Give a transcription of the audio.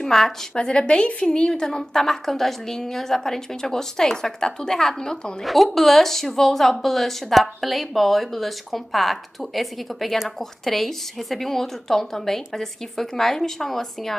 Matte, mas ele é bem fininho, então não tá marcando as linhas. Aparentemente eu gostei, só que tá tudo errado no meu tom, né? O blush, vou usar o blush da Playboy, blush compacto. Esse aqui que eu peguei é na cor 3. Recebi um outro tom também, mas esse aqui foi o que mais me chamou, assim, a